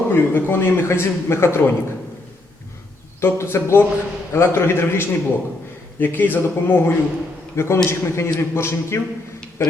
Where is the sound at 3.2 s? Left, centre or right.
Left.